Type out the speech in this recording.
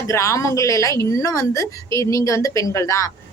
கிராமங்கள்ல எல்லாம் இன்னும் வந்து நீங்கள் வந்து பெண்கள் தான்.